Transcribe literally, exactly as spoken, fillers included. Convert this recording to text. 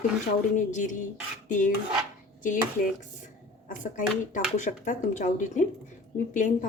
तुमच्या आवडीने जिरी, तीळ, चिली फ्लेक्स असं काही टाकू शकता तुमच्या आवडीने. मी प्लेन.